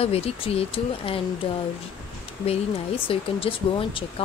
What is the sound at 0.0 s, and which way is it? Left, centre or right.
Speech, centre.